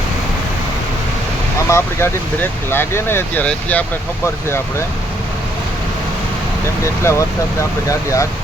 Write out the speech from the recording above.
આમાં આપણી ગાડીમાં બ્રેક લાગે ને અત્યારે, એટલે આપણે ખબર છે આપણે, કેમ કે એટલા વરસાદને આપણે ગાડી.